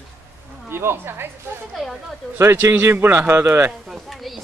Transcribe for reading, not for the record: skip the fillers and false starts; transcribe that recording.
所以清新不能喝，对不对？